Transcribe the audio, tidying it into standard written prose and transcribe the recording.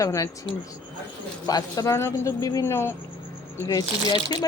বানাচ্ছি। পাস্তা বানানোর কিন্তু বিভিন্ন রেসিপি আছে।